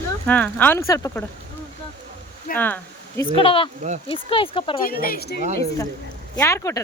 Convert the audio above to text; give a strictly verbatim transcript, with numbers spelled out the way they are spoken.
ಹಾಂ, ಅವನಿಗೆ ಸ್ವಲ್ಪ ಕೊಡು. ಹಾಂ, ಇಸ್ಕೊಡವ, ಇಸ್ಕೋ ಇಸ್ಕೋ, ಪರವಾಗಿಲ್ಲ, ಇಸ್ಕೋ. ಯಾರು ಕೊಟ್ರು?